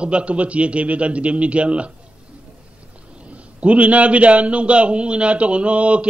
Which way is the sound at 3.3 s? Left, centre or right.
Right.